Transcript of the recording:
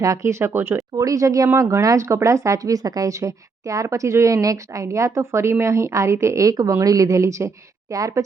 રાખી શકો છો. થોડી જગ્યામાં ઘણા જ કપડાં સાચવી શકાય છે. ત્યાર પછી જોઈએ નેક્સ્ટ આઈડિયા. તો ફરી મેં અહીં આ રીતે એક બંગડી લીધેલી છે. ત્યાર પછી.